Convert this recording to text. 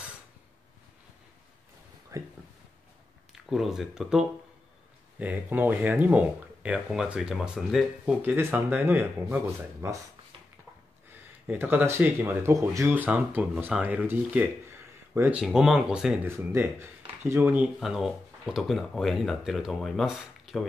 はい、クローゼットと、このお部屋にもエアコンがついてますんで、合計で3台のエアコンがございます。高田市駅まで徒歩13分の 3LDK、お家賃5万5000円ですんで、非常にお得なお部屋になってると思います。興味